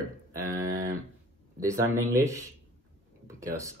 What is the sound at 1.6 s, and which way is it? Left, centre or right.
Speech, centre.